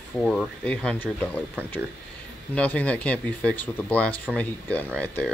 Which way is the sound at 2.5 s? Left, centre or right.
Centre.